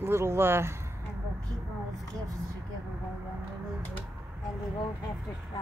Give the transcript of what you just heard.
Little, And we'll keep them as gifts to give away when we need it, and we won't have to shop.